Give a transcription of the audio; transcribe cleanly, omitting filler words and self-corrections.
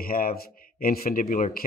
Have infundibular